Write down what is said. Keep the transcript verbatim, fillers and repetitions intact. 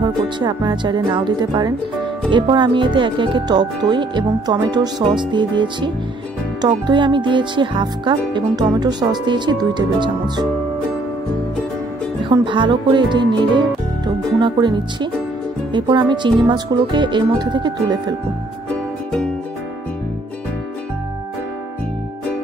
করছি, আপনারা চাইলে নাও দিতে পারেন। এরপর আমি এতে একে একে টক দই এবং টমেটোর সস দিয়ে দিয়েছি। টক দই আমি দিয়েছি হাফ কাপ এবং টমেটোর সস দিয়েছি দুই টেবিল চামচ। এখন ভালো করে এটি নেড়ে একটু ভুনা করে নিচ্ছি। এরপর আমি চিংড়ি মাছগুলোকে এর মধ্যে থেকে তুলে ফেলবো।